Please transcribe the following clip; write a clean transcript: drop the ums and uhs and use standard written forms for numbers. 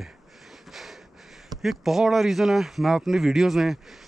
एक बहुत बड़ा रीज़न है, मैं अपनी वीडियोस में।